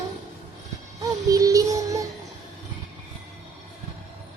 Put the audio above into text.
ও বিল্লি momo.